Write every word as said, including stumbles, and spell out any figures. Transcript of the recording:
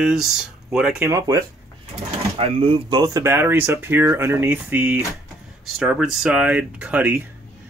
Is what I came up with. I moved both the batteries up here underneath the starboard side cuddy.